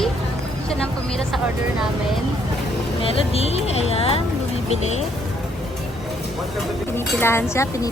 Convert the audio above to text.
Siya nang pumila sa order namin. Melody, ayan, bumibili. Pinipilahan siya.